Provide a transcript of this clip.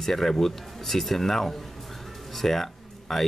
Dice Reboot System Now. O sea, ahí.